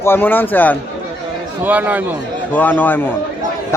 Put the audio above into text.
কয় মন আনছেন? 9.25 মন। 9.25 মন।